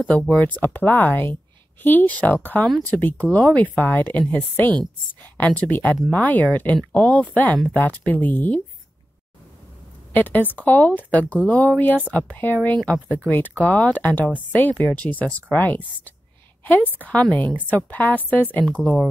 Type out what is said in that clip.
The words apply, He shall come to be glorified in his saints, and to be admired in all them that believe? It is called the glorious appearing of the great God and our Savior Jesus Christ. His coming surpasses in glory.